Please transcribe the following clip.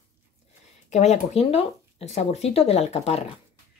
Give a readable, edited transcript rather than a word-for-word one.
Que vaya cogiendo el saborcito de la alcaparra.